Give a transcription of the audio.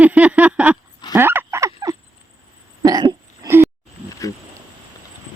Ito.